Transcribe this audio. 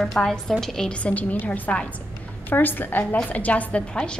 by 38 cm size. First, let's adjust the pressure.